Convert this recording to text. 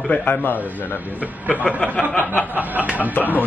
被挨骂的人在那边，你懂不懂？